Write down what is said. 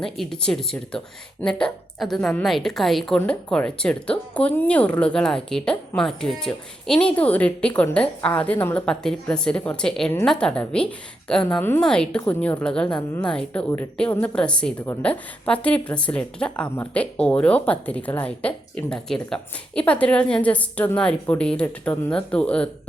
ഇടിച്ചിടിച്ചെടുത്തു. എന്നിട്ട് അത് നന്നായിട്ട് കൈ കൊണ്ട് കുഴച്ചെടുത്തു. കുഞ്ഞു ഉരുളുകളാക്കിയിട്ട് മാറ്റി വെച്ചു. ഇനി ഇത് ഉരുട്ടിക്കൊണ്ട് ആദ്യം നമ്മൾ പത്തിരി പ്രസ്സിൽ കുറച്ച് എണ്ണ തടവി നന്നായിട്ട് കുഞ്ഞുരുളകൾ നന്നായിട്ട് ഉരുട്ടി ഒന്ന് പ്രസ് ചെയ്തുകൊണ്ട് പത്തിരി പ്രസ്സിലിട്ടിട്ട് അമർത്തി ഓരോ പത്തിരികളായിട്ട് ഉണ്ടാക്കിയെടുക്കാം. ഈ പത്തിരികൾ ഞാൻ ജസ്റ്റ് ഒന്ന് അരിപ്പൊടിയിലിട്ടിട്ടൊന്ന്